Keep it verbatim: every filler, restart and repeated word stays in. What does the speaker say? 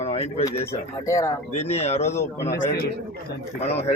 మనం ఐడెంటిఫై చేసాం. దీన్ని ఆ రోజు మనం మనం.